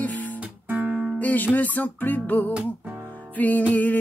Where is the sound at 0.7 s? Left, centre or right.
Right.